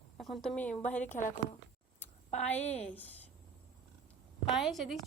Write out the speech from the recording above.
এখন তুমি বাইরে খেলা করো। পায়েস, পায়েস এদিক।